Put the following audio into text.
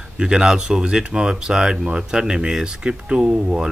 You can also visit my website. My website name is cryptowallet.